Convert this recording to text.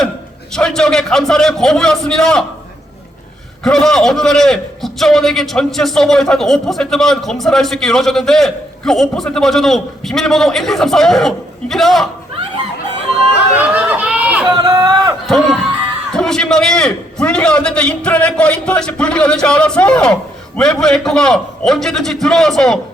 철저하게 감사를 거부해왔습니다. 그러나 어느 날에 국정원에게 전체 서버의 단 5%만 검사를 할 수 있게 열어줬는데 그 5%마저도 비밀번호 12345입니다. 통신망이 분리가 안 된다. 인트라넷과 인터넷이 분리가 되지 않아서 외부 해커가 언제든지 들어와서.